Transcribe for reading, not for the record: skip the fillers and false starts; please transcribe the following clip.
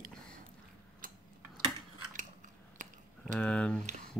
And